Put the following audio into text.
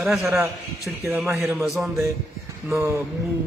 سره سره چونکې د ماه رمضان دی، نو.